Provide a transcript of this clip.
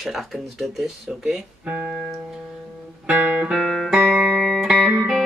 Chet Atkins did this, okay?